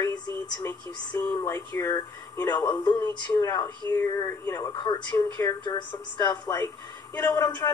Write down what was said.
Crazy, to make you seem like you're, you know, a Looney Tune out here, you know, a cartoon character or some stuff. Like, you know what I'm trying